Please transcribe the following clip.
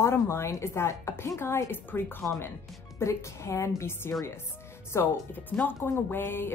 Bottom line is that a pink eye is pretty common, but it can be serious. So if it's not going away,